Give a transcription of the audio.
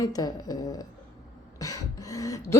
Знаєте, до